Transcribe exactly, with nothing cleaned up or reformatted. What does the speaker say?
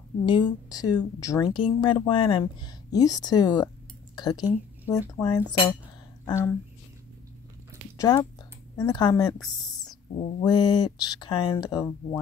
New to drinking red wine. I'm used to cooking with wine, so um, drop in the comments which kind of wine.